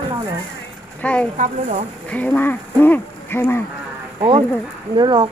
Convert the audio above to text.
เราเหรอ ใคร กลับเลยเหรอ ใครมาแม่ใครมา โอ้เดี๋ยวรอ